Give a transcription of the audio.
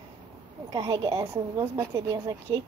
Carrega essas duas baterias aqui.